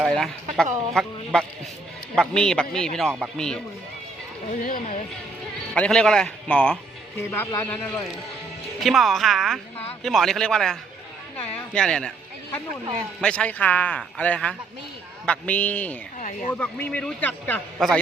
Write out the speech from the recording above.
อะไรนะ บักมี่บักมี่พี่น้องบักมี่ เออเรียกมาเลย อันนี้เขาเรียกว่าอะไรหมอ เคบับร้านนั้นอร่อย พี่หมอคะพี่หมอนี่เขาเรียกว่าอะไรอะ ไหนอ่ะ เนี่ย ขนุนไง ไม่ใช่ค่ะอะไรคะ บักมี่ บักมี่ โอ้ยบักมี่ไม่รู้จักจ้ะ ภาษา